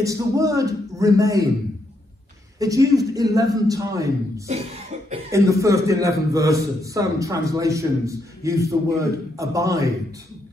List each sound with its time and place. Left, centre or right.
0.0 s a man's voice: centre
2.6 s a man's voice: centre
4.9 s cough: right
5.3 s a man's voice: centre